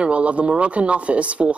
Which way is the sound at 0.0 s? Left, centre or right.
Right.